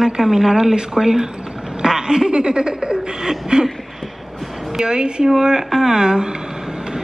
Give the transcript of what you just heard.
A caminar a la escuela. Y hoy sí voy a.